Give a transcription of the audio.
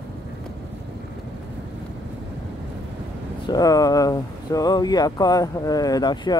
자, 저기 아까 낚시.